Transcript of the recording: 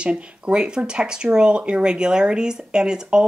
Great for textural irregularities, and it's